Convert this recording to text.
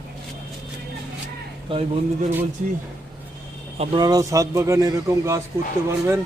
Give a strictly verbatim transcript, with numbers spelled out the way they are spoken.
তাই বন্ধুদের বলছি, আপনারাও ছাদ বাগানে এরকম গাছ করতে পারবেন।